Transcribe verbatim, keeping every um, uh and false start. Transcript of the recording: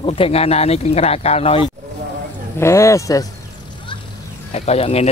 Aku nganane iki ngrakalno iki. Wes, wes. Kaya ngene.